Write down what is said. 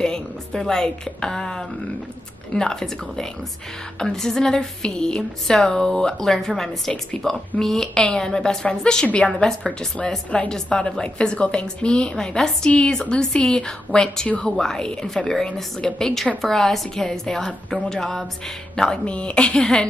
Things. They're like not physical things. This is another fee, so learn from my mistakes, people. Me and my best friends, this should be on the best purchase list, but I just thought of like physical things. Me and my besties, Lucy, went to Hawaii in February, and this is like a big trip for us because they all have normal jobs, not like me, and